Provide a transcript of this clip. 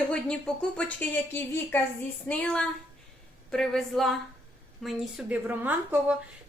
Сьогодні покупочки, які Віка здійснила, привезла мені сюди в Романково.